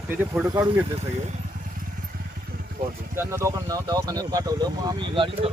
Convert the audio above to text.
त्याचे फोटो काढून घेतले सगळे. त्यांना दोघांना दवाखान्यात पाठवलं. मग आम्ही गाडी.